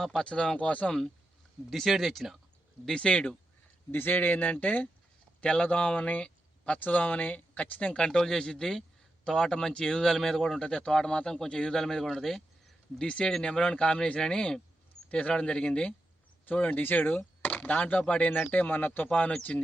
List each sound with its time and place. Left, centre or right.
0.0 s speech: centre
0.3 s speech: centre
1.7 s speech: centre
2.8 s speech: centre
3.9 s speech: left; by 13.1 s centre
13.1 s speech: centre